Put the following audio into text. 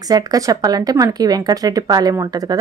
ఎగ్జాక్ట్గా చెప్పాలంటే మనకి వెంకటరెడ్డిపాలెం ఉంటుంది కదా,